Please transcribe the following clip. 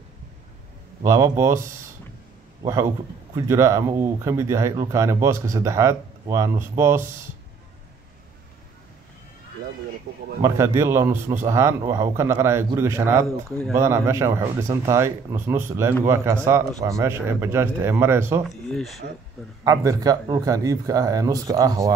Laba boos waxa uu ku jiraa ama uu ka mid yahay dhulkaani booska saddexaad, waa nus boos. Marka haddii la nus nus ahaan waxa uu ka naqanayaa guriga shanaad. Badanaa meeshan waxay u dhisan tahay nus nus. Laamiga waa kaasa, waa meesha ee bajaajta ee mareyso. Cabirka dhulkan iibka ah ee nuska ah waa.